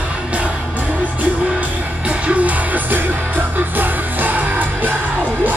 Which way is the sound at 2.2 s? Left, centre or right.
Right.